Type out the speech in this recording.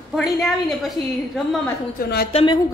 ભણીને આવીને પછી રમવામાં ઊંચો ન આવે. તમે શું?